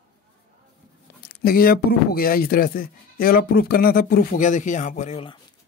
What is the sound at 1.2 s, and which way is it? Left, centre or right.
Speech, left.